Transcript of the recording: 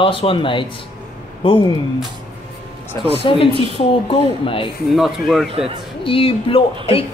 Last one, mate. Boom. 74 gold, mate. Not worth it. You blow.